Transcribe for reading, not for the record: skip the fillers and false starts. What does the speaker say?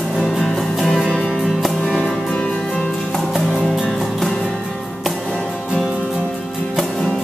(no speech)